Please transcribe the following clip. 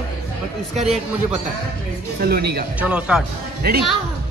But इसका react मुझे पता है सलोनी का। चलो स्टार्ट। रेडी?